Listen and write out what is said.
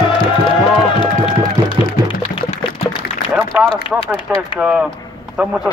Jenom pár slov ještě k tomu, co